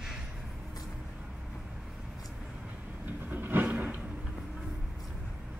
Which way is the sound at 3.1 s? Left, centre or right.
Right.